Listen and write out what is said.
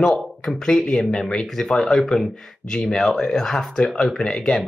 Not completely in memory, because if I open Gmail, it'll have to open it again.